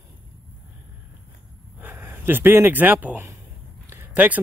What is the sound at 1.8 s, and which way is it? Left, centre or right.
Speech, right.